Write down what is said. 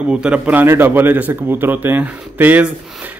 कबूतर है, पुराने डब वाले जैसे कबूतर होते हैं, तेज़।